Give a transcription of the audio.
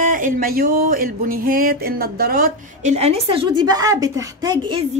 المايو، البونيهات، النضارات. الانسة جودي بقى بتحتاج إيه؟